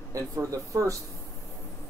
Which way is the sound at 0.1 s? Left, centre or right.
Right.